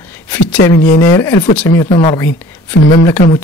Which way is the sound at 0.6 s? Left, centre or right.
Left.